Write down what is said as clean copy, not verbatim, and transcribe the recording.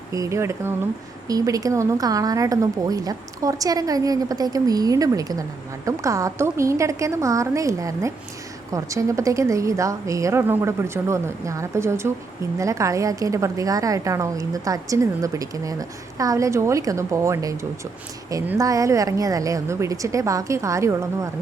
Video എടുക്കുന്നതൊന്നും മീൻ പിടിക്കുന്നതൊന്നും കാണാനായിട്ടൊന്നും പോയില്ല. കുറച്ച് നേരം കഴിഞ്ഞ് കഴിഞ്ഞപ്പോഴത്തേക്കും വീണ്ടും വിളിക്കുന്നുണ്ട്. എന്നിട്ടും കാത്തു മീനിന്റെ ഇടയ്ക്കേന്ന് മാറുന്നേ ഇല്ലായിരുന്നേ. കുറച്ച് കഴിഞ്ഞപ്പോഴത്തേക്കും ദേ ഇതാ വേറൊരെണ്ണം കൂടെ പിടിച്ചോണ്ട് വന്നു. ഞാനപ്പോൾ ചോദിച്ചു, ഇന്നലെ കളിയാക്കിയതിന്റെ പ്രതികാരമായിട്ടാണോ ഇന്ന് തച്ചിന് നിന്ന് പിടിക്കുന്നതെന്ന്, രാവിലെ ജോലിക്കൊന്നും പോകണ്ടേന്ന് ചോദിച്ചു. എന്തായാലും ഇറങ്ങിയതല്ലേ, ഒന്ന് പിടിച്ചിട്ടേ ബാക്കി കാര്യമുള്ളൂ എന്ന് പറഞ്ഞു.